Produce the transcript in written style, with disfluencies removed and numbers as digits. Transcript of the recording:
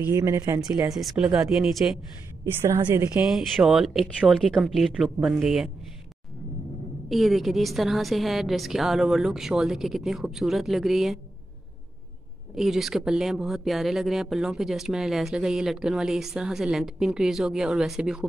ये मैंने fancy laces को लगा दिया नीचे। इस तरह से देखें शॉल, एक शॉल की कंप्लीट लुक बन गई है। ये देखिए जी, इस तरह से है ड्रेस की all over look. Shawl देखिए कितनी खूबसूरत लग रही है। ये जो इसके पल्ले हैं बहुत प्यारे लग रहे हैं। पल्लों पे जस्ट मैंने लेस लगाई है लटकन वाली। इस तरह से लेंथ भी इंक्रीज़ हो गया और वैसे भी खूब।